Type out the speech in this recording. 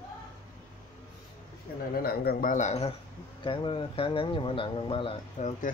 Cái này nó nặng gần 3 lạng ha, cán nó khá ngắn nhưng mà nặng gần 3 lạng. Rồi, ok.